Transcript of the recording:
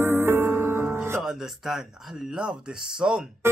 You don't understand. I love this song.